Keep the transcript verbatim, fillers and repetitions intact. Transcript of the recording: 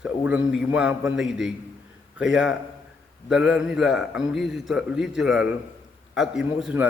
Sa unang digmaang pandaigdig, kaya dala nila ang literal at emosyonal.